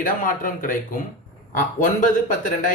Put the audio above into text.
இடமாற்றம் கிடைக்கும். 9/10.